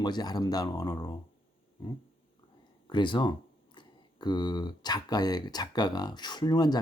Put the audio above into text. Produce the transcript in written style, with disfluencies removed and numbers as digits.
거지, 아름다운 언어로. 응? 그래서 그 작가가 훌륭한.